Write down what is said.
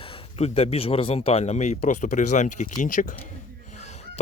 Тут йде більш горизонтальна, ми її просто прирізаємо тільки кінчик.